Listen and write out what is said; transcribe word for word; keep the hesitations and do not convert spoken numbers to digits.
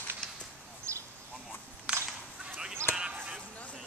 One more. Do I get that afternoon?